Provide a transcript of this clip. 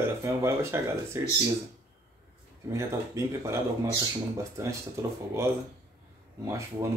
A fêmea vai chegar, é certeza. A fêmea já tá bem preparada, alguma tá chamando bastante, tá toda fogosa. O macho voando.